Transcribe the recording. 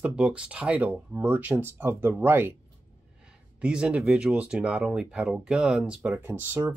The book's title, Merchants of the Right. These individuals do not only peddle guns, but a conservative.